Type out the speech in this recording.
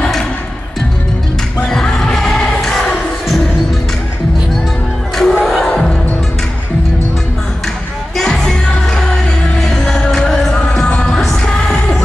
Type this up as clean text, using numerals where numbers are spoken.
Well, I guess I was true. Dancing on the floor in the middle of the woods on an almost.